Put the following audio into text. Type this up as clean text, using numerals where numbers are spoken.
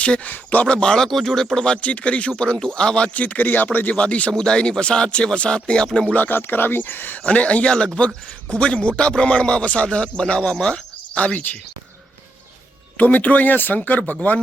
છે. તો આપણે બાળકો જોડે પણ વાતચીત કરીશું, પરંતુ આ વાતચીત કરી આપણે જે વાદી સમુદાયની વસાહત છે, વસાહતની આપણે મુલાકાત કરાવી અને અહીંયા લગભગ ખૂબ જ મોટા પ્રમાણમાં વસાહત બનાવવામાં આવી છે. તો મિત્રો, અહીંયા શંકર ભગવાન.